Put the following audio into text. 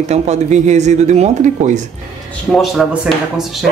Então pode vir resíduo de um monte de coisa. Deixa eu mostrar a vocês a consistência.